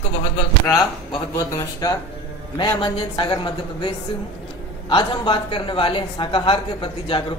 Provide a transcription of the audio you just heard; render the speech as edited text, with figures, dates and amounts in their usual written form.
को बहुत बहुत प्रणाम, बहुत बहुत नमस्कार। मैं अमन जैन सागर मध्य प्रदेश से हूँ। आज हम बात करने वाले हैं शाकाहार के प्रति जागरूक।